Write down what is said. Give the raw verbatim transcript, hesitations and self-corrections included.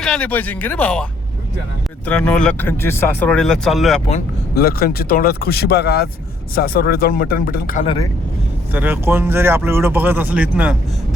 गाणे बजेंगे रे भावा. मित्रांनो, लखनची सासरवाडीला चाललोय आपण. लखनची तोंडात खुशी बघा. आज सासरवाडीत जाऊन मटन बिटन खाणार आहे. तर कोण जरी आपला व्हिडिओ बघत असेल इथनं.